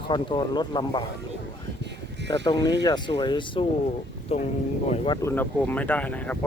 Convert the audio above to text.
Control รถลำบาก แต่ตรงนี้จะสวยสู้ตรงหน่วยวัดอุณหภูมิไม่ได้นะครับ.